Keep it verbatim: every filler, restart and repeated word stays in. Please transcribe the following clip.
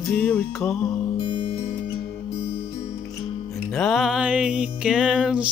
Recall, and I can.